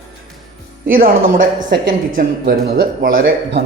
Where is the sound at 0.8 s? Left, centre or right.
Right.